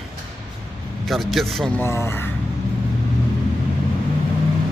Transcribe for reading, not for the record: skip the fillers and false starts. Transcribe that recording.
Got to get some.